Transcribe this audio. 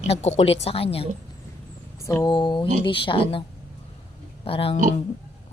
Nagkukulit sa kanya. So, hindi siya ano, parang.